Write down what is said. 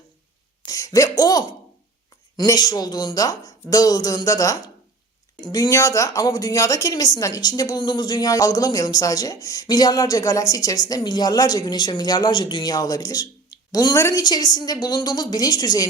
Ve o neşrolduğunda, dağıldığında da dünyada, ama bu dünyada kelimesinden içinde bulunduğumuz dünyayı algılamayalım sadece. Milyarlarca galaksi içerisinde milyarlarca güneş ve milyarlarca dünya olabilir. Bunların içerisinde bulunduğumuz bilinç düzeyine